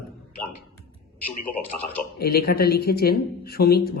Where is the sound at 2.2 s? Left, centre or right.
Left.